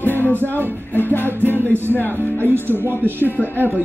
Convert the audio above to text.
Panels out, and goddamn they snap. I used to want this shit forever.